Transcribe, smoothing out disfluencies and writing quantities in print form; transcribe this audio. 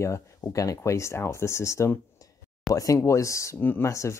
organic waste out of the system. But I think what is massive.